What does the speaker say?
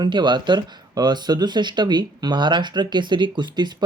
ठेवा. तर 67वी महाराष्ट्र केसरी कुस्ती.